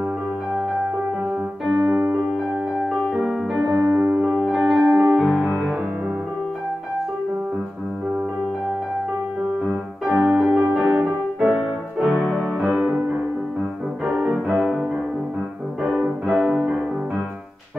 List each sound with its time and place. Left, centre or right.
1.7 s piano: centre
2.8 s music: centre
3.2 s piano: centre
3.9 s music: right
4.2 s music: centre
10.1 s keyboard: centre
10.7 s music: centre
11.4 s music: centre
12.5 s music: centre